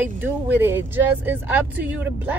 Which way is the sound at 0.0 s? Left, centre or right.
Centre.